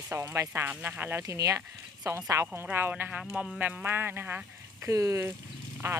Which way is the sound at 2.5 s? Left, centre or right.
Right.